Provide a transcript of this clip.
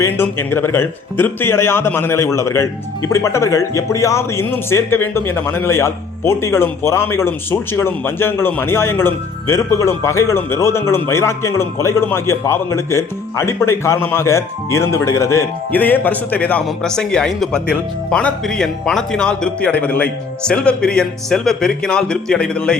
வேண்டும் என்கிறவர்கள் திருப்தி அடையாத மனநிலை உள்ளவர்கள். இப்படிப்பட்டவர்கள் எப்படியாவது இன்னும் சேர்க்க வேண்டும் என்ற மனநிலையால் போட்டிகளும் பொறாமைகளும் சூழ்ச்சிகளும் வஞ்சகங்களும் அநியாயங்களும் வெறுப்புகளும் பகைகளும் விரோதங்களும் வைராக்கியங்களும் கொலைகளும் ஆகிய பாவங்களுக்கு அடிப்படை காரணமாக இருந்து விடுகிறது. இதையே பரிசுத்த வேதாகமம் பிரசங்கி 5:10 பணப்பிரியன் பணத்தினால் திருப்தி அடைவதில்லை, செல்வ பிரியன் செல்வ பெருக்கினால் திருப்தி அடைவதில்லை.